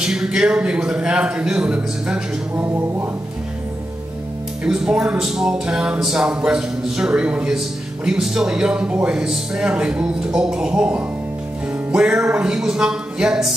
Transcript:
She regaled me with an afternoon of his adventures in World War I. He was born in a small town in southwestern Missouri. When he was still a young boy, his family moved to Oklahoma, where, when he was not yet